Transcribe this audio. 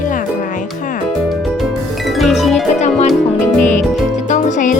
หลากหลายค่ะ ในชีวิตประจำวันของเด็กๆ จะต้องใช้